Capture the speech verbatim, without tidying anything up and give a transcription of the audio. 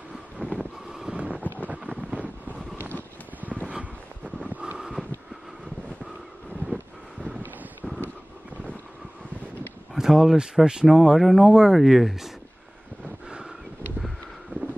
With all this fresh snow, I don't know where he is.